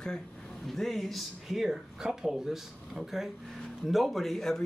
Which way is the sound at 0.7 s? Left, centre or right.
Centre.